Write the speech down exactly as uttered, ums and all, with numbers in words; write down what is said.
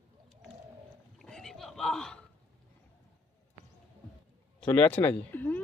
চলে যাচ্ছে নাকি?